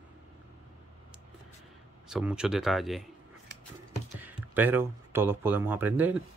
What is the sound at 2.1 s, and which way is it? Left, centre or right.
Speech, centre.